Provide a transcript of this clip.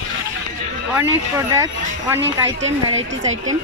অনেক প্রোডাক্ট, অনেক item, varieties item.